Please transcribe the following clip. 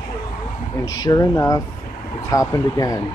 And sure enough, it's happened again.